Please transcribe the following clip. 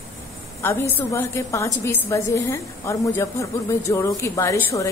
अभी सुबह के 5:20 बजे हैं और मुजफ्फरपुर में जोरों की बारिश हो रही।